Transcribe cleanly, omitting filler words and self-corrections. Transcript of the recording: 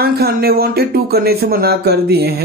खान ने वांटेड 2 करने से मना कर दिए हैं।